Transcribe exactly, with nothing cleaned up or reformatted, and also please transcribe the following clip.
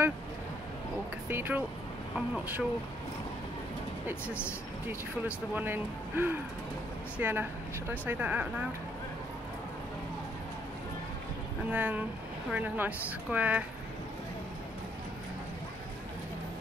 Or cathedral, I'm not sure. It's as beautiful as the one in Siena. Should I say that out loud? And then we're in a nice square.